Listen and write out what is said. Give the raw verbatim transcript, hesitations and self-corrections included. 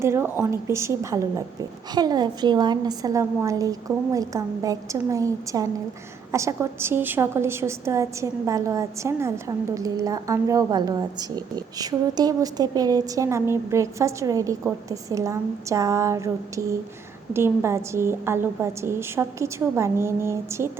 অনেক বেশি ভালো লাগবে। হ্যালো এভরিওয়ান, আসসালামু আলাইকুম, welcome back to my channel. আশা করছি সকলে সুস্থ আছেন, ভালো আছেন। আলহামদুলিল্লাহ আমরাও ভালো আছি। শুরুতেই বুঝতে পেরেছেন আমি ব্রেকফাস্ট রেডি করতেছিলাম। চা, রুটি, ডিম ভাজি, আলু ভাজি সব কিছু বানিয়ে নিয়েছি।